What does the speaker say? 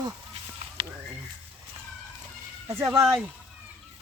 আচ্ছা ভাই।